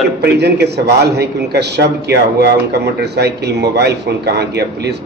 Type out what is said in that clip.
परिजन के सवाल हैं कि उनका शव क्या हुआ, उनका motorcycle, mobile phone कहाँ गया, पुलिस।